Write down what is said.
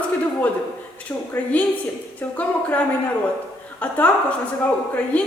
Доводив, що українці цілком окремий народ, а також називав українців.